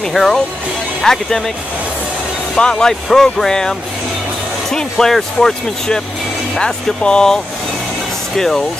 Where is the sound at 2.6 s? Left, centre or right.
Centre.